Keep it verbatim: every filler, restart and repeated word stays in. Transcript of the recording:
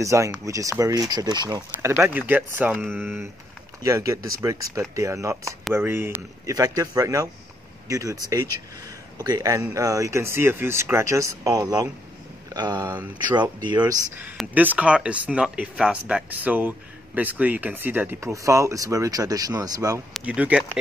Design, which is very traditional. At the back you get some, yeah, you get disc brakes, but they are not very effective right now due to its age. Okay, and uh, you can see a few scratches all along um, throughout the years. This car is not a fastback, so basically you can see that the profile is very traditional as well. You do get